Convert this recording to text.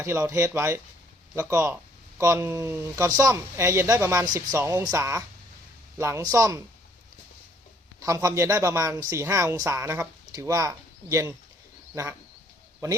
ที่เรา test ไว้ แล้วก็ก่อนซ่อมแอร์เย็นได้ประมาณ 12 องศา หลังซ่อม ทำความเย็นได้ประมาณ 4-5 องศานะครับ ถือว่าเย็น นะฮะ วันนี้